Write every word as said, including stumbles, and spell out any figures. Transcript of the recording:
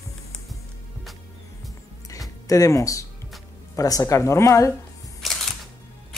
Tenemos para sacar normal.